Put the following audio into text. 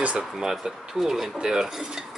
Insert my the tool in there.